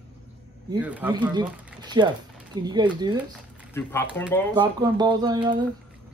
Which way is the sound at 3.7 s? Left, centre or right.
Centre.